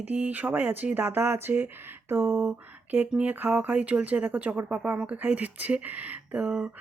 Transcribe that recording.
দিদি সবাই আছে, দাদা আছে। তো কেক নিয়ে খাওয়া খাওয়ি চলছে। দেখো চকর পাপা আমাকে খাইয়ে দিচ্ছে। তো।